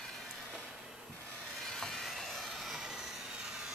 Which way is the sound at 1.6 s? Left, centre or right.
Centre.